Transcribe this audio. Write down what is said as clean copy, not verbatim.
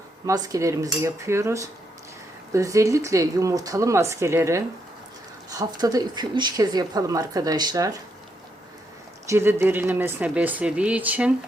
Maskelerimizi yapıyoruz. Özellikle yumurtalı maskeleri haftada 2-3 kez yapalım arkadaşlar. Cildi derinlemesine beslediği için.